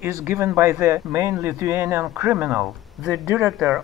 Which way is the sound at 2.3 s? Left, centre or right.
Centre.